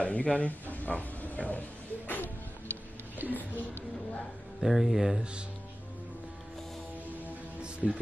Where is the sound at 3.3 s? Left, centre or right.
Left.